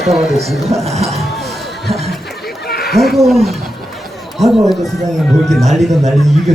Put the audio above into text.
지금. 아이고, 아이고, 아이고, 세상에 뭐 이렇게 난리도 난리. 이게.